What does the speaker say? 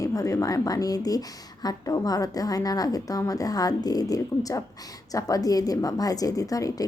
এভাবে বানিয়ে দিই, হাতটাও ভারাতে হয় না। আর আগে তো আমাদের হাত দিয়ে দিয়ে এরকম চাপা দিয়ে দিয়ে বা ভাজিয়ে দিত, আর এটা।